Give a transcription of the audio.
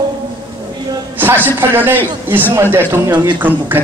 48년에 이승만 대통령이 건국했.